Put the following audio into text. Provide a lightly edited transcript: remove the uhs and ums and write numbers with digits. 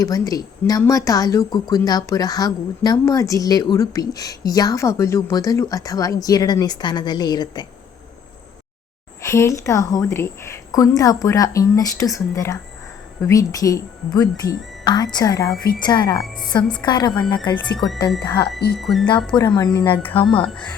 ಬಂದರೆ ನಮ್ಮ ತಾಲೂಕು ಕುಂದಾಪುರ ಹಾಗೂ ನಮ್ಮ ಜಿಲ್ಲೆ ಉಡುಪಿ ಯಾವಾಗಲೂ ಮೊದಲು ಅಥವಾ ಎರಡನೇ ಸ್ಥಾನದಲ್ಲೇ ಇರುತ್ತೆ. ಹೇಳ್ತಾ ಹೋದರೆ ಕುಂದಾಪುರ ಇನ್ನಷ್ಟು ಸುಂದರ. ವಿದ್ಯೆ, ಬುದ್ಧಿ, ಆಚಾರ ವಿಚಾರ, ಸಂಸ್ಕಾರವನ್ನು ಕಲಿಸಿಕೊಟ್ಟಂತಹ ಈ ಕುಂದಾಪುರ ಮಣ್ಣಿನ ಘಮ.